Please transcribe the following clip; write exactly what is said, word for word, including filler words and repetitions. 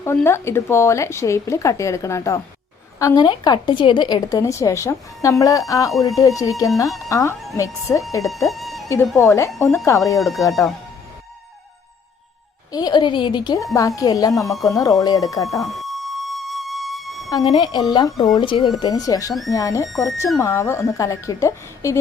ഒന്ന് ഇതുപോലെ ഷേപ്പിൽ കട്ട് ചെയ്തെടുക്കണം കേട്ടോ. അങ്ങനെ കട്ട് ചെയ്ത് എടുത്തതിന് ശേഷം നമ്മൾ ആ ഉരുട്ടി വെച്ചിരിക്കുന്ന ആ മിക്സ് എടുത്ത് ഇതുപോലെ ഒന്ന് കവർ ചെയ്ത് കൊടുക്കുക കേട്ടോ. ഈ ഒരു രീതിക്ക് ബാക്കിയെല്ലാം നമുക്കൊന്ന് റോൾ ചെയ്തെടുക്കാം കേട്ടോ. അങ്ങനെ എല്ലാം റോൾ ചെയ്തെടുത്തതിന് ശേഷം ഞാൻ കുറച്ച് മാവ് ഒന്ന് കലക്കിയിട്ട്.